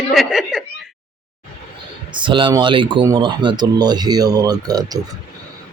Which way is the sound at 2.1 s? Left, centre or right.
Centre.